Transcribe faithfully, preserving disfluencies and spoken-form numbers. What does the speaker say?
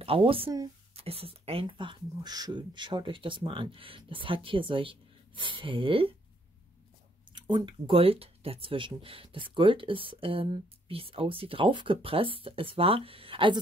Außen ist es einfach nur schön. Schaut euch das mal an. Das hat hier solch Fell und Gold dazwischen. Das Gold ist, ähm, wie es aussieht, draufgepresst. Es war, also